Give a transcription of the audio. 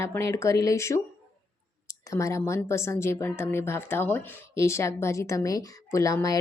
પણ એડ કરી લઈશું. તમારા મનપસંદ જે પણ તમને ભાવતા હોય એ શાકભાજી તમે પુલાવમાં એડ.